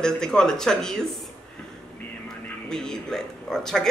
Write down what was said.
They call it chuggies. We like or chug.